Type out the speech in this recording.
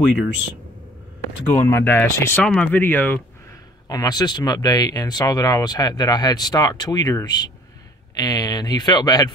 Tweeters to go in my dash. He saw my video on my system update and saw that I had stock tweeters, and he felt bad.